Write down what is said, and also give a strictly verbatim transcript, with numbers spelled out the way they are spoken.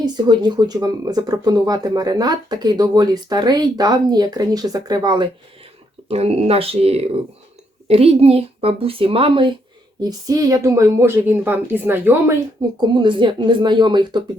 Сьогодні хочу вам запропонувати маринад, такий доволі старий, давній, як раніше закривали наші рідні, бабусі, мами і всі. Я думаю, може, він вам і знайомий, ну, кому не знайомий, хто.